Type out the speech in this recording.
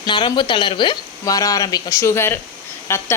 நரம்பு தளர்வு வர ஆரம்பிக்கும். சுகர், ரத்த